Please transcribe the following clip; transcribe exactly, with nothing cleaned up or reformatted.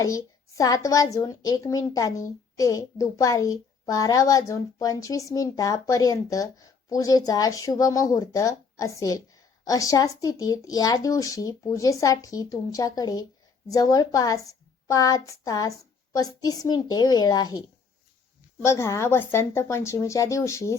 सात वाजून एक मिनिटांनी ते दुपारी बारा वाजून पंचवीस मिनिटापर्यंत पूजेचा शुभ मुहूर्त असेल. अशा स्थितीत या दिवशी पूजेसाठी तुमच्याकडे जवळपास पाच तास पस्तीस मिनिटे वेळ आहे. बघा, वसंत पंचमीच्या दिवशी.